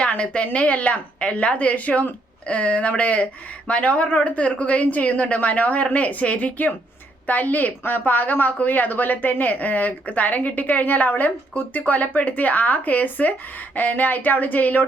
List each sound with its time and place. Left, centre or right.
0.0 s a woman's voice: left